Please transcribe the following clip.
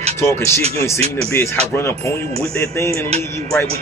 Talking shit, you ain't seen the bitch. I run up on you with that thing and leave you right where